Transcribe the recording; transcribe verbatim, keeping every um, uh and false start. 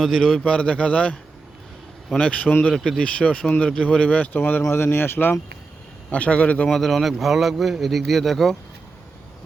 নদীর ওই পার দেখা যায়। অনেক সুন্দর একটি দৃশ্য, সুন্দর একটি পরিবেশ তোমাদের মাঝে নিয়ে আসলাম। আশা করি তোমাদের অনেক ভালো লাগবে। এদিক দিয়ে দেখো।